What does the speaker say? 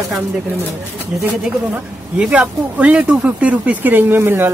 काम देखने मिलेगा। जैसे कि देख रहे हो ना, ये भी आपको ओनली 250 रुपीज की रेंज में मिलने वाला।